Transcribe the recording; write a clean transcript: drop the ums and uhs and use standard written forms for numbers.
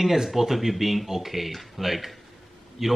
Thing is both of you being okay. Like, you don't.